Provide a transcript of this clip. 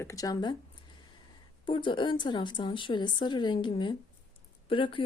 Bırakacağım ben. Burada ön taraftan şöyle sarı rengimi bırakıyorum.